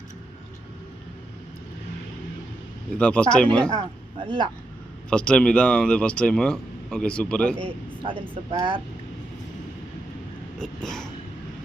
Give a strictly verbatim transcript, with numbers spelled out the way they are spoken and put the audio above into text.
இதுதான் first time. ஆ, நல்லா. First time இதான் வந்து first time. Okay, super. Okay, Sadhan super.